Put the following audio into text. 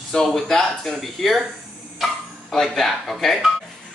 So with that, it's going to be here, like that, okay?